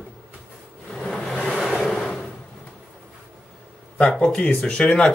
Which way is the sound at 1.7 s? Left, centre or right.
Centre.